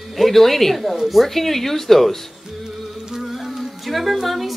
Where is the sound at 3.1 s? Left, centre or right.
Centre.